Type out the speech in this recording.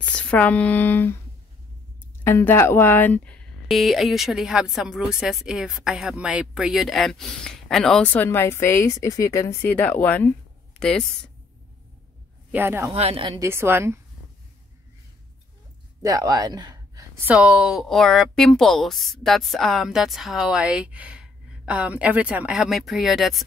It's from, and that one. I usually have some bruises if I have my period, and also on my face, if you can see that one, this, yeah, that one and this one, that one. So, or pimples. That's how I every time I have my period, that's